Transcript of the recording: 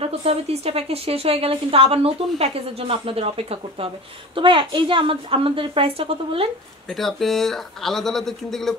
করতে হবে। 30টা প্যাকেজ শেষ হয়ে গেলে কিন্তু আবার নতুন প্যাকেজের জন্য আপনাদের অপেক্ষা করতে হবে। তো ভাইয়া, এই যে আমাদের প্রাইসটা কত বললেন? এটা আপনি আলাদা আলাদা কিনতে গেলে।